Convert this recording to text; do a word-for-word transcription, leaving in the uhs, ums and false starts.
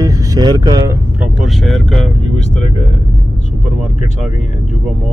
शहर का प्रॉपर शहर का व्यू इस तरह का है। सुपर मार्केट्स आ गई हैं, जुबा मॉल।